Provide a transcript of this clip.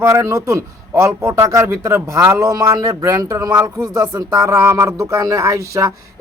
নতুন অল্প টাকার ভিতরে ভালো মানের ব্র্যান্ডের মাল খুঁজতেছেন, তারা আমার দোকানে আইসা।